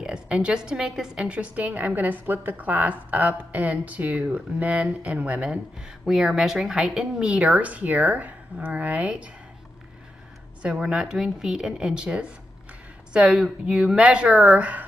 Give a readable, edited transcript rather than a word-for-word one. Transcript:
And just to make this interesting, I'm going to split the class up into men and women. We are measuring height in meters here, all right? So we're not doing feet and inches. So you measure